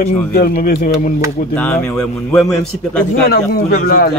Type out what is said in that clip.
M tèlman bezwen wè moun bò kote m la. M ta renmen wè moun. Wè mwen menm si pèp la te ka ap tounen jodi a.